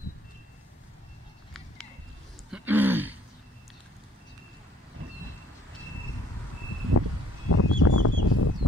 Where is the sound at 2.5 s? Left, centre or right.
Centre.